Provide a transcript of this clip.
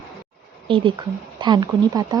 এই দেখুন থানকুনি পাতা।